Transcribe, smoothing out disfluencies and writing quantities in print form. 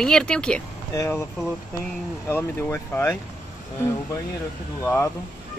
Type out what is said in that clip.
Banheiro tem o quê? Ela falou que tem. Ela me deu Wi-Fi, o banheiro aqui do lado.